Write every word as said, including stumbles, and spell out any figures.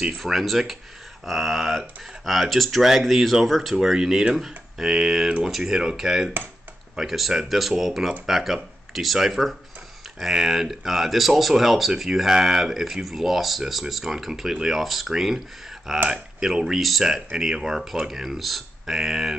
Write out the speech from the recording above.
Forensic. Uh, uh, just drag these over to where you need them, and once you hit okay, like I said, this will open up back up Decypher. And uh, this also helps if you have, if you've lost this and it's gone completely off screen, uh, it'll reset any of our plugins. And